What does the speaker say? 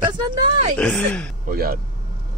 That's not nice. Regarde.